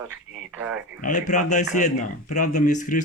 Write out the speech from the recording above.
I tak. Ale prawda jest jedna. Prawdą jest Chrystus.